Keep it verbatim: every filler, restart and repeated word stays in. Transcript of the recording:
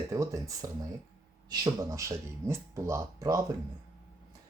Один сірник, щоб наша рівність була правильною.